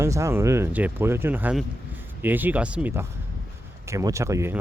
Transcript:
현상을 이제 보여주는 한 예시 같습니다. 개모차가 유행.